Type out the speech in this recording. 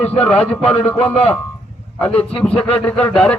ರಾಜ್ಯಪಾಲ ಹಿಡ್ಕೊಂಡ ಅಲ್ಲಿ chief secretary direct.